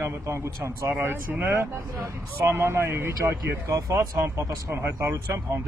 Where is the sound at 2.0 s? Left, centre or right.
Right.